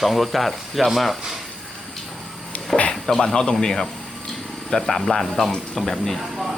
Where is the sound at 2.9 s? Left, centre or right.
Centre.